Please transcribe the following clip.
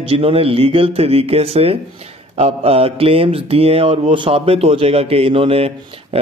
जिन्होंने लीगल तरीके से क्लेम्स दिए हैं और वो साबित हो जाएगा कि इन्होंने।